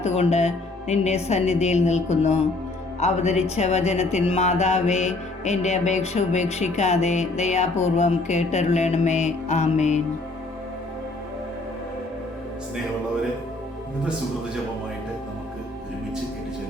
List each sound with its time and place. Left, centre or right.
0.0 s speech: centre